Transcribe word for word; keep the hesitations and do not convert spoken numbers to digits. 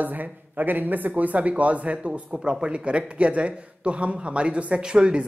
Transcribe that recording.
हैं। अगर इनमें से कोई सा भी कॉज है तो उसको प्रॉपरली करेक्ट किया जाए तो हम हमारी जो सेक्सुअल।